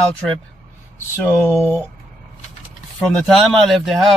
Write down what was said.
Trip. So from the time I left the house.